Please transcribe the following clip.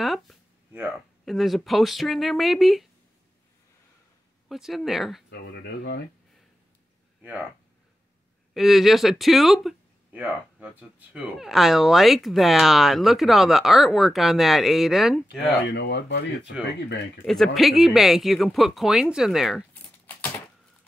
Up? Yeah. And there's a poster in there, maybe? What's in there? Is that what it is, honey? Yeah. Is it just a tube? Yeah, that's a tube. I like that. Look at all the artwork on that, Aiden. Yeah. Oh, you know what, buddy? It's a piggy bank. It's a piggy bank. You can put coins in there.